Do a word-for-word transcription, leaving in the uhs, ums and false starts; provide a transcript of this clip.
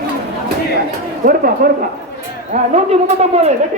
பொறுப்பா பொறுப்பா. நூத்தி முப்பத்தி ஒன்பது. வெற்றி.